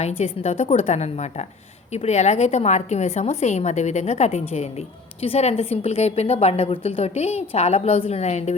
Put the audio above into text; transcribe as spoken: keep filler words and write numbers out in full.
Join చేసిన తర్వాత కుడతానమాట. ఇప్పుడు ఎలాగైతే మార్కింగ్ వేసామో సేమ్ అదే విధంగా కటింగ్ చేయండి. చూసారు ఎంత సింపుల్గా అయిపోయిందో బండ గుర్తులతోటి. చాలా బ్లౌజులు ఉన్నాయండి.